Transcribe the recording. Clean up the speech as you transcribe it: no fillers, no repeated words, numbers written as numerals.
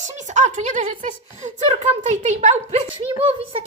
Mi z oczu, nie dość, że jesteś córką tej małpy. Mi mówić.